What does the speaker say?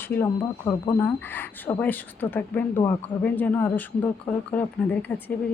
লম্বা করব না। সবাই সুস্থ থাকবেন, দোয়া করবেন যেন আরও সুন্দর করে করে আপনাদের কাছে।